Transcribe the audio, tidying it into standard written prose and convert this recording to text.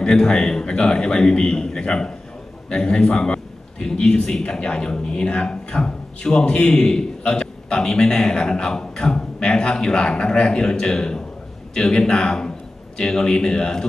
ประเทศไทยและก็ FIVB นะครับ ได้ให้ความว่า ถึง 24 กันยายนนี้นะฮะ ครับ ช่วงที่เราจะตอนนี้ไม่แน่แล้วนะครับ ครับ แม้ทางอิหร่านนัดแรกที่เราเจอเวียดนาม เจอเกาหลีเหนือทุก